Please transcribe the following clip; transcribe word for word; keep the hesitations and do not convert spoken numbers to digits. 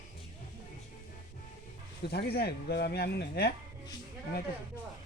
তুই থাকিস, হ্যাঁ, আমি এমন, হ্যাঁ, আমি আইতাছি।